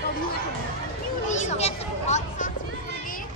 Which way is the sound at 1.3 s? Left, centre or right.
Left.